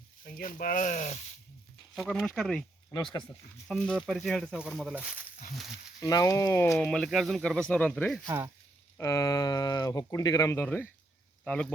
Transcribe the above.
ಹಂಗೇನು ಭಾಳ. ಸಾವ್ಕಾರ, ನಮಸ್ಕಾರ ರೀ. ನಮಸ್ಕಾರ ಸರ್. ತಮ್ಮದು ಪರಿಚಯ ಹೇಳ್ರಿ ಸಾವ್ಕಾರ ಮೊದಲ. ನಾವು ಮಲ್ಲಿಕಾರ್ಜುನ್ ಕರ್ಬಸ್ನವ್ರು ಅಂತ ರೀ. ಹೊಕ್ಕುಂಡಿ ಗ್ರಾಮದವ್ರು ರೀ, ತಾಲೂಕು.